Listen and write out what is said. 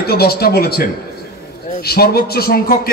তো 10টা বলেছেন, সর্বোচ্চ সংখ্যক।